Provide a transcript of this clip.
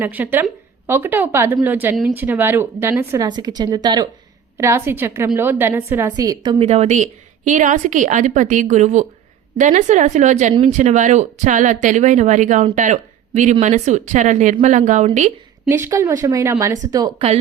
నక్షత్రం 1వ పాదంలో జన్మించిన వారు ధనస్సు రాశికి చెందుతారు. రాశి చక్రంలో ధనస్సు రాశి 9వది. ఈ రాశికి అధిపతి గురువు. ధనస్సు రాశిలో జన్మించిన వారు చాలా తెలివైన వారిగా ఉంటారు. వీరి మనసు చాలా నిర్మలంగా ఉండి నిష్కల్మషమైన మనసుతో కళ్ళు